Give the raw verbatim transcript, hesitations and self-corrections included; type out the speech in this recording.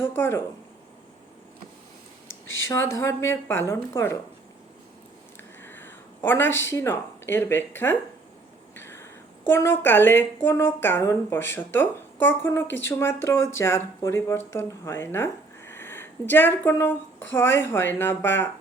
করো, স্বধর্মের পালন করো। অনাসীন এর ব্যাখ্যা, কোনো কালে কোনো কারণবশত কখনো কিছুমাত্র যার পরিবর্তন হয় না, যার কোনো ক্ষয় হয় না বা।